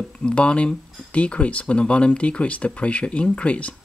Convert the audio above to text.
Volume decrease. When the volume decrease, the pressure increase.